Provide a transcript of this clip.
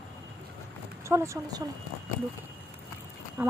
চলো চলো চলো।